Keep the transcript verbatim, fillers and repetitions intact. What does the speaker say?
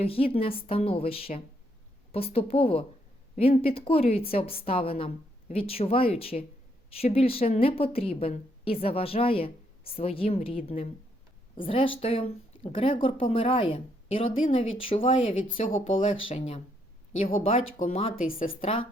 Жалюгідне становище. Поступово він підкорюється обставинам, відчуваючи, що більше не потрібен і заважає своїм рідним. Зрештою, Грегор помирає, і родина відчуває від цього полегшення. Його батько, мати й сестра.